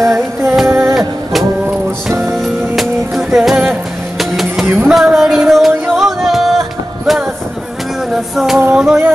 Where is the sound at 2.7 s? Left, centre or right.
Centre.